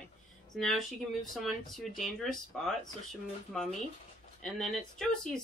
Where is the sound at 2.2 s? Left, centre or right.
Centre.